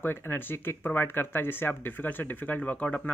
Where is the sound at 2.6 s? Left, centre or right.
Centre.